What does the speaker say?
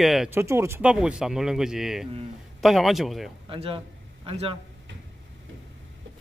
저쪽으로 쳐다보고 있어서 안 놀란 거지. 다시 한번 앉혀보세요. 앉아, 앉아.